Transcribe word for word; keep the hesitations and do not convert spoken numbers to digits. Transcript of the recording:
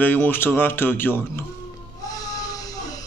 Ve li mostro un altro giorno.